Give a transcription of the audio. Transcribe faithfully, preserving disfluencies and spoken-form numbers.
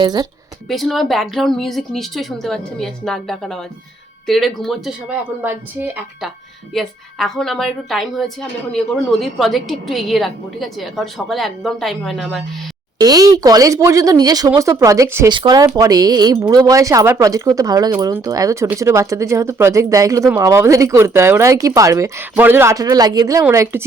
পেছনে আমার background music নিশ্চয়ই শুনতে পাচ্ছেন, ইয়েস, নাক ডাকার আওয়াজ। তেড়ে ঘুমোচ্ছে সবাই। এখন বাজছে একটা। ইয়েস, এখন আমার একটু টাইম হয়েছে, আমি এখন ইয়ে করবো, নদীর প্রজেক্ট একটু এগিয়ে রাখবো, ঠিক আছে? কারণ সকালে একদম টাইম হয় না আমার। এই কলেজ পর্যন্ত নিজের সমস্ত প্রজেক্ট শেষ করার পরে এই বুড়ো বয়সে আবার প্রজেক্ট করতে ভালো লাগে বলুন তো? এত ছোটো ছোটো বাচ্চাদের যেহেতু প্রজেক্ট দেয়, এগুলো তো মা বাবাদেরই করতে হয়, ওরা আর কি পারবে? বড় জোর আঠাটা লাগিয়ে দিলাম, ওরা একটু।